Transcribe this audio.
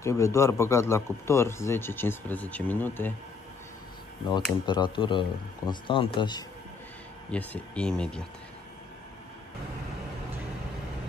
Trebuie doar băgat la cuptor 10-15 minute la o temperatură constantă și iese imediat.